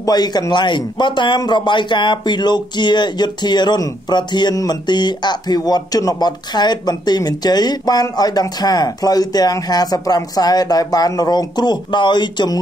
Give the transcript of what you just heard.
3កន្លែង។ បើតាមរបាយការណ៍ពីលោកជាយុទ្ធារុន ប្រធានមន្ទីរអភិវឌ្ឍជនបទខេត្តបន្ទាយមានជ័យ បានឲ្យដឹងថា ផ្លូវទាំង55ខ្សែដែលបានរងគ្រោះដោយជំ